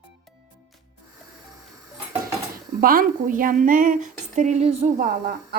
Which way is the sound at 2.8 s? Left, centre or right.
Right.